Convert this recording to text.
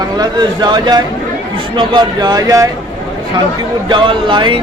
বাংলাদেশ যাওয়া যায়, কৃষ্ণনগর যাওয়া যায়, শান্তিপুর যাওয়ার লাইন।